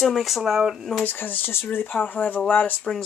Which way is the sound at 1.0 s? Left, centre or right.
Left.